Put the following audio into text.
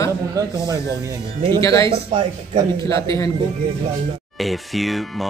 बोलना कि हमारे ब्लॉग नहीं आएंगे। ठीक है गाइस, अभी खिलाते हैं इनको। A few.